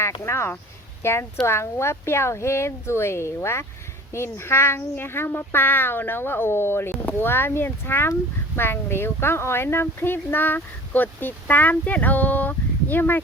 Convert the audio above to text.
Nor, janx zuangx wuov biauv-hlen nzueic wuov, ninh hlang nyei hnangv maiv baauh nor wuov oc. Liuz mbuox mienh camv mangc liuz gorngv oix norm clip nor, กดติดตาม jienv oc. Yie maaih